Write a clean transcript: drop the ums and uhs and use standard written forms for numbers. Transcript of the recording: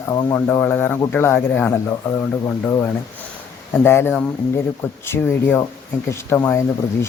അവൻ കൊണ്ടുപോകാനുള്ള കാരണം കുട്ടികളെ ആഗ്രഹമാണല്ലോ, അതുകൊണ്ട് കൊണ്ടുപോവുകയാണ്. എന്തായാലും എന്റെ ഒരു കൊച്ചു വീഡിയോ നിങ്ങൾക്ക് ഇഷ്ടമായെന്ന് പ്രതീക്ഷിക്കുന്നു.